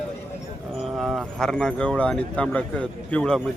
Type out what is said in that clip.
हरणा गवळा आणि तांबडा पिवळामध्ये.